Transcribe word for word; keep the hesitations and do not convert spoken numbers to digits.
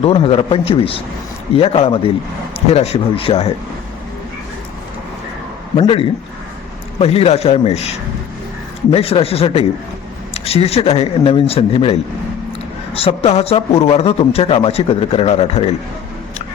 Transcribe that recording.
दोन हजार पंचवीस या काळामधील हे राशी भविष्य आहे. मंडळी, पहिली राशी आहे मेष. मेष राशीसाठी शीर्षक आहे, नवीन संधी मिळेल. सप्ताहाचा पूर्वार्ध तुमच्या कामाची कदर करणारा ठरेल.